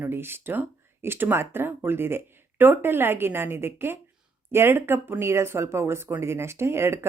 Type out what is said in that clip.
ನೋಡಿ, ಇಷ್ಟು ಇಷ್ಟು ಮಾತ್ರ ಉಳಿದಿದೆ. ಟೋಟಲ್ ಆಗಿ ನಾನು ಇದಕ್ಕೆ 2 ಕಪ್ ನೀರಲ್ಲಿ ಸ್ವಲ್ಪ ಉಳಿಸ್ಕೊಂಡಿದ್ದೀನಿ ಅಷ್ಟೇ. 2 ಕಪ್.